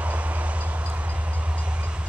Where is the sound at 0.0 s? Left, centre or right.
Right.